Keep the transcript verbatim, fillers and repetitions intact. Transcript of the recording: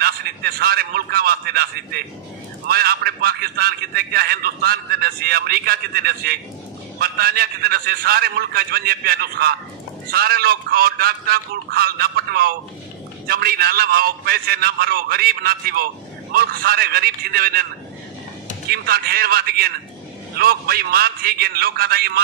दस दिते, सारे मुल्कां वास्ते दस दिते। मैं अपने पाकिस्तान किते क्या, हिंदुस्तान किते दसे, अमरीका किते दसे, बरतानिया किते दसे, सारे मुल्कां च वंजे पिया नुस्खा। सारे लोग खाओ, डॉक्टर को खाल ना पटवाओ, चमड़ी ना लवाओ, पैसे ना भरो, गरीब ना थीवो। मुल्क सारे गरीब थींदे वञनि, कीमतां ढेर वध गइन, लोग बेईमान थी गए, लोकां दा ईमान।